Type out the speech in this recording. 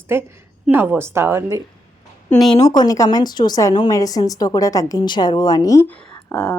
నవ్వు వస్తూ ఉంది. నేను కొన్ని కమెంట్స్ చూశాను, మెడిసిన్స్తో కూడా తగ్గించారు అని.